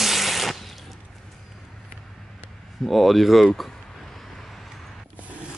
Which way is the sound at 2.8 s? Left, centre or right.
Centre.